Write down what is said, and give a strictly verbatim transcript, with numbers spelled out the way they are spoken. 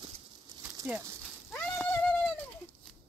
Yeah.